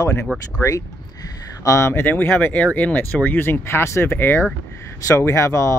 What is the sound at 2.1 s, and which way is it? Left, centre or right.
Speech, left.